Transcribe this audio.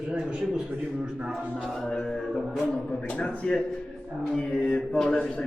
Szybu schodzimy już na tą dolną kondygnację. Po lewej stronie.